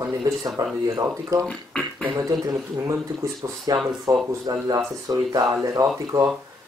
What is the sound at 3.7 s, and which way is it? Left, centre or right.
Speech, right.